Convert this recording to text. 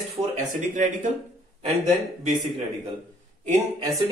For acidic radical and then basic radical. In acidic